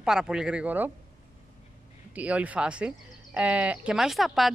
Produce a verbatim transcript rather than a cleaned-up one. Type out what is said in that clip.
Πάρα πολύ γρήγορο η όλη φάση. Ε, και μάλιστα απάντησε.